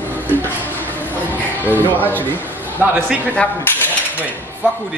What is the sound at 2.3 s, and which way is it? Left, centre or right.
Speech, right.